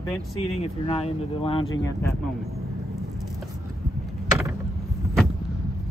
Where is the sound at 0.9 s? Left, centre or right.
Left.